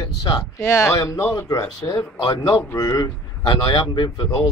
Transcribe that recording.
Sat. Yeah. I am not aggressive, I'm not rude, and I haven't been for all.